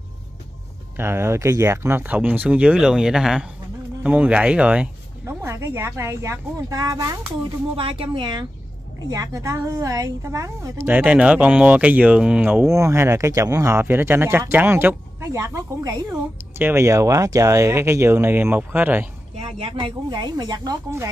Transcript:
Trời ơi, cái vạt nó thủng xuống dưới luôn vậy đó hả? Nó muốn gãy rồi. Đúng rồi, cái vạt này vạt của người ta bán tôi mua 300 ngàn. Cái vạt người ta hư rồi, người ta bán rồi tôi. Để tới nữa con mua cái giường ngủ hay là cái chõng hộp gì đó cho nó chắc chắn một chút. Cái vạt nó cũng gãy luôn. Chứ bây giờ quá trời cái giường này mục hết rồi. Dạ, vạt này cũng gãy mà vạt đó cũng gãy.